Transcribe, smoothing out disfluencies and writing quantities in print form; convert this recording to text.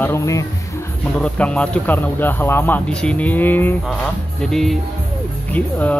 Warung nih, menurut Kang Marcu karena udah lama di sini, jadi.